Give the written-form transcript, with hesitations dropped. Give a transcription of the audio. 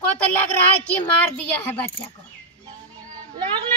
को तो लग रहा है कि मार दिया है बच्चा को।